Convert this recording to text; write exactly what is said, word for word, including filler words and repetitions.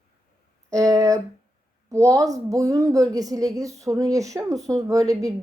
Ee, boğaz boyun bölgesiyle ilgili sorun yaşıyor musunuz? Böyle bir